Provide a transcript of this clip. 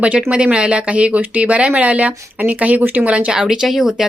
बजेटमध्ये मिळाल्या, काही गोष्टी बऱ्या मिळाल्या आणि काही गोष्टी मुलांच्या आवडीच्याही होत्या.